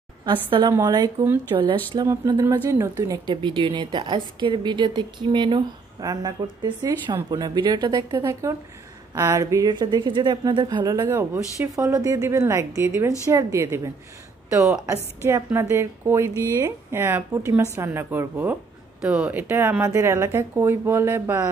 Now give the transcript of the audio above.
আসসালামু আলাইকুম, চলে আসলাম আপনাদের মাঝে নতুন একটা ভিডিও নিয়ে। তো আজকের ভিডিওতে কি মেনু রান্না করতেছি সম্পূর্ণ ভিডিওটা দেখতে থাকুন। আর ভিডিওটা দেখে যদি আপনাদের ভালো লাগে অবশ্যই ফলো দিয়ে দিবেন, লাইক দিয়ে দিবেন, শেয়ার দিয়ে দিবেন। তো আজকে আপনাদের কই দিয়ে পুঁটি মাছ রান্না করব। তো এটা আমাদের এলাকায় কই বলে বা